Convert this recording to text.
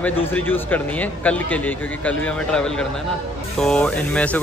हमें दूसरी चूज़ करनी है कल के लिए, क्योंकि कल भी हमें ट्रैवल करना है ना। तो इनमें से।